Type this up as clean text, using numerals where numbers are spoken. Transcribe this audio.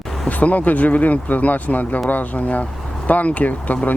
Установка «Джавелін» призначена для враження танків та.